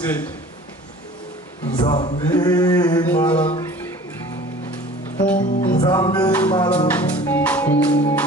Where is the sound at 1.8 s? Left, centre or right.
Centre.